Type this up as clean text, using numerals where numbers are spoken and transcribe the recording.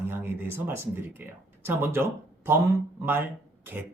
방향에 대해서 말씀드릴게요. 자, 먼저 범, 말, 개.